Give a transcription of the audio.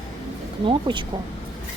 Кнопочку.